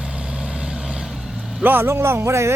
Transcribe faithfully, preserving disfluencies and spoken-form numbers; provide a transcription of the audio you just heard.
ล่อลงล่องบ่ได้เลย